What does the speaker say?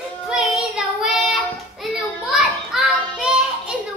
Three the where and the what up there in the.